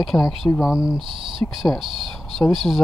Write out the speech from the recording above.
They can actually run 6S. So this is